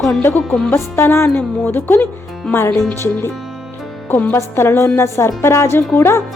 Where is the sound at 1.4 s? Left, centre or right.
Left.